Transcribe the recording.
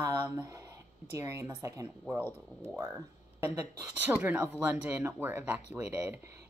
during the Second World War, when the children of London were evacuated.